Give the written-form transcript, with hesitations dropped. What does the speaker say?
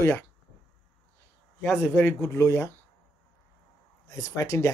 He has a very good lawyer that is fighting their.